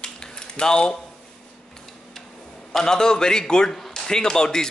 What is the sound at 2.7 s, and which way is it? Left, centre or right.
Speech, centre.